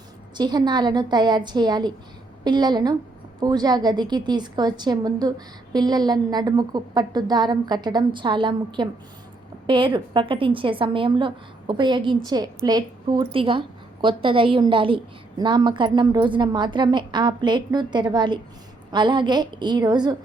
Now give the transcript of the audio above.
చిహ్నాలను తయారు చేయాలి. పిల్లలను పూజా గదికి తీసుకువచ్చే ముందు పిల్లల నడుముకు పట్టు దారం కట్టడం చాలా ముఖ్యం. పేరు ప్రకటించే సమయంలో ఉపయోగించే ప్లేట్ పూర్తిగా కొత్తదై ఉండాలి. నామకరణం రోజున మాత్రమే ఆ ప్లేట్ను తెరవాలి. అలాగే ఈరోజు.